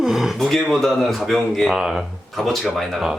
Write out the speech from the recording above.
무게보다는 가벼운 게 값어치가 많이 나가요.